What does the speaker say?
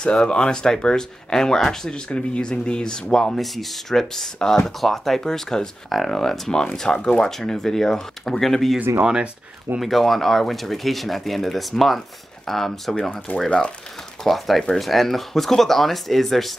Of Honest diapers, and we're actually just going to be using these while Missy strips the cloth diapers, because I don't know, that's mommy talk. Go watch her new video. We're going to be using Honest when we go on our winter vacation at the end of this month, so we don't have to worry about cloth diapers. And what's cool about the Honest is they're